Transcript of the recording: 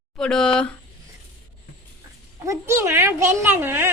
ಪೊಡು. ಬುದ್ಧಿನ ಬೆಲ್ಲನ.